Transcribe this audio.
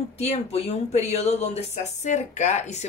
Tiempo y un periodo donde se acerca y se